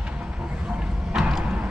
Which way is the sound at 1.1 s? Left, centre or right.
Centre.